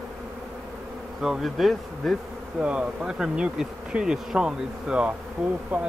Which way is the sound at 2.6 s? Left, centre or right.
Centre.